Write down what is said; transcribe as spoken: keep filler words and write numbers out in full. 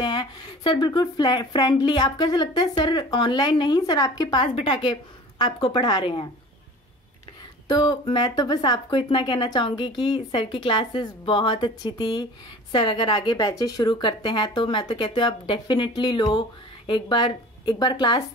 हैं। सर बिल्कुल फ्रेंडली, आपको ऐसा लगता है सर ऑनलाइन नहीं, सर आपके पास बिठा के आपको पढ़ा रहे हैं। तो मैं तो बस आपको इतना कहना चाहूँगी कि सर की क्लासेस बहुत अच्छी थी। सर अगर आगे बैचेस शुरू करते हैं तो मैं तो कहती हूँ आप डेफिनेटली लो, एक बार एक बार क्लास।